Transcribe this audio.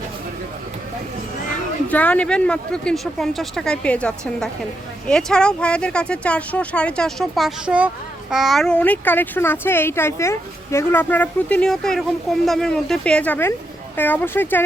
যা নেবেন মাত্র 350 টাকায় পেয়ে যাচ্ছেন। দেখেন, এছাড়াও ভাইয়াদের কাছে 400, 450, 500 আরও অনেক কালেকশন আছে এই টাইপের, যেগুলো আপনারা প্রতিনিয়ত এরকম কম দামের মধ্যে পেয়ে যাবেন। তাই অবশ্যই।